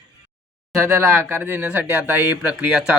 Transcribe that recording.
प्रसादाला आकार देण्यासाठी आता ही प्रक्रिया चालू.